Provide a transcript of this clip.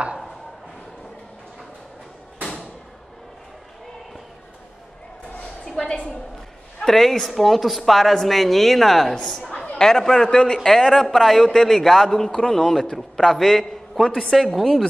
55. 3 pontos para as meninas. Era para eu ter ligado um cronômetro para ver quantos segundos.